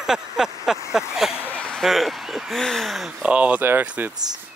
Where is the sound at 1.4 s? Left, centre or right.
Centre.